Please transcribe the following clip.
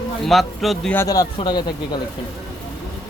মাত্র 2800 টাকায় থাকবে কালেকশন।